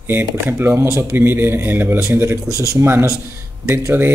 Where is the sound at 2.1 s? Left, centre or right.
Right.